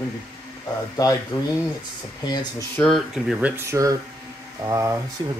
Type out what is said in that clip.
Going to be dyed green. It's some pants and a shirt. It's going to be a ripped shirt. Let's see if I can